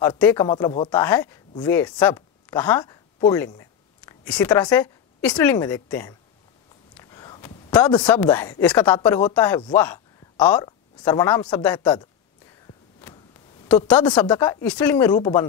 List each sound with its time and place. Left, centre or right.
0.0 s speech: centre
0.8 s speech: centre
7.0 s a sound: centre
8.1 s speech: centre
13.7 s speech: centre